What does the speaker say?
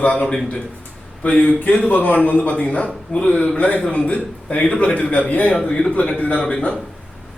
அப்படின்ட்டு. இப்போ கேது பகவான் வந்து பார்த்தீங்கன்னா ஒரு விநாயகர் வந்து இடுப்புல கட்டியிருக்காரு. ஏன் இடுப்புல கட்டியிருக்காரு அப்படின்னா,